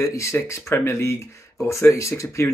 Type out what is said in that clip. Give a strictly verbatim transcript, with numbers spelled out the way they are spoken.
thirty-six Premier League or thirty-six appearances.